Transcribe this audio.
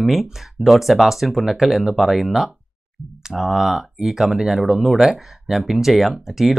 me.sebastianpunnakkal എന്ന് പറയുന്ന ഈ കമൻറ്റ് ഞാനിവിടെ ഒന്നുകൂടെ ഞാൻ പിൻ ചെയ്യാം.